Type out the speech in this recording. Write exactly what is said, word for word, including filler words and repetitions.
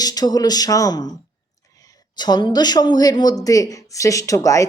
শ্রেষ্ঠ হল সাম, ছন্দসমূহের মধ্যে শ্রেষ্ঠ গায়ত্রী।